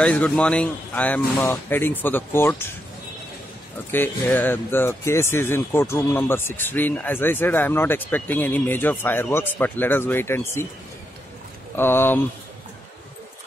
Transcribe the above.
Guys, good morning. I am heading for the court. Okay, the case is in courtroom number 16. As I said, I am not expecting any major fireworks, but let us wait and see.